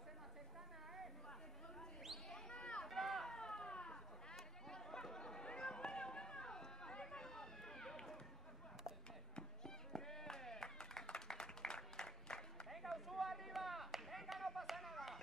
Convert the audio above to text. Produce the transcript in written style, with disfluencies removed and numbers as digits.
Más cercana, ¿eh? Venga, Usúa arriba. Venga, no pasa nada.